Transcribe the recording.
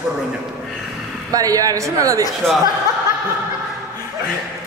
Porroña. Vale, Joan, eso no lo digas. O sea,